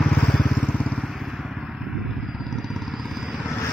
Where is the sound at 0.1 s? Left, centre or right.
Left.